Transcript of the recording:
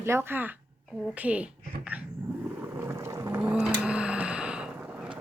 แล้วค่ะ โอเค ว้าว